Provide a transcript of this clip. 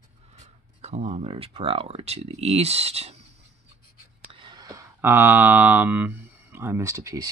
Kilometers per hour to the east. I missed a piece.